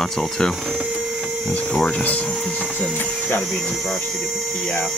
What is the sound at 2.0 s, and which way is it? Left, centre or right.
Printer, left.